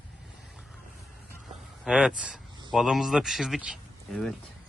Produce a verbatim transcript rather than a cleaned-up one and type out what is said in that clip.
Evet. Balığımızı da pişirdik. Evet.